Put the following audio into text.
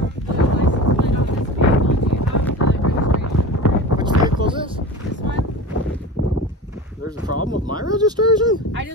The license plate on this vehicle. Do you have the registration for it? Which vehicle is this? This one. There's a problem with my registration? I just